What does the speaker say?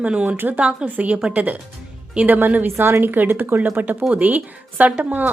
மனு ஒன்று தாக்கல் செய்யப்பட்டது. இந்த மனு விசாரணைக்கு எடுத்துக் கொள்ளப்பட்ட போதே சட்டமா